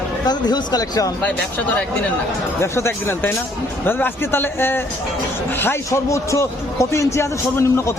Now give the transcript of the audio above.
তাদের huge collection. ভাই, ব্যবসা তো আর একদিনের না। ব্যবসা তো একদিনের, তাই না? দাদা, আজকে তাহলে হাই সর্বোচ্চ কত ইঞ্চি আছে, সর্বনিম্ন কত?